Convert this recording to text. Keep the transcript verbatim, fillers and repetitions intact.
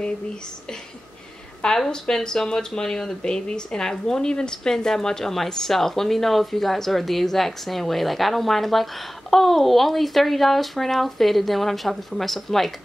Babies. I will spend so much money on the babies, and I won't even spend that much on myself. Let me know if you guys are the exact same way. Like, I don't mind. I'm like, oh, only thirty dollars for an outfit. And then when I'm shopping for myself, I'm like,